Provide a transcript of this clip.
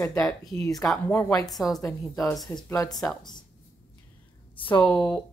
Said that he's got more white cells than he does his blood cells. So